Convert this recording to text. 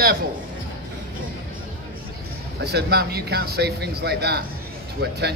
Devil. I said, "Mum, you can't say things like that to a 10.